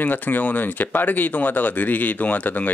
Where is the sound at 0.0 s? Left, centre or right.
Left.